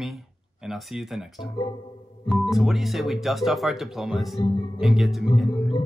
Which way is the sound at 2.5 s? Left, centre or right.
Centre.